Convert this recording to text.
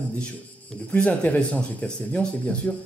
Des choses. Mais le plus intéressant chez Castellion, c'est bien sûr